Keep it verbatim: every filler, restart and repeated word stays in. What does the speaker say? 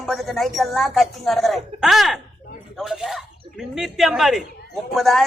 ஐம்பதுக்கு நைட்டெல்லாம் கத்திங்க கிடக்குறேன். ஆ, எவ்வளவுக்கு? முன்னூத்தி ஐம்பது. முப்பதாயிரம்.